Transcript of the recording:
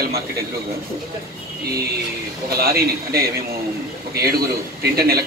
Market ఎదురుగా ఈ ఒక లారీని, అంటే మేము ఒక ఏడుగురు ప్రింట్ అండ్.